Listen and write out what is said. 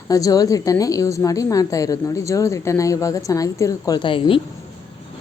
ಜೋಳದ ಹಿಟ್ಟನ್ನೇ ಯೂಸ್ ಮಾಡಿ ಮಾಡ್ತಾ ಇರೋದು ನೋಡಿ. ಜೋಳದ ಹಿಟ್ಟನ್ನು ಇವಾಗ ಚೆನ್ನಾಗಿ ತಿರುಗ್ಕೊಳ್ತಾ ಇದ್ದೀನಿ.